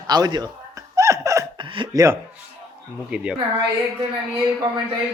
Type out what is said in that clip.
આવજો. લ્યો, મૂકી દો. હા, એક જણાની એવી કોમેન્ટ આવી.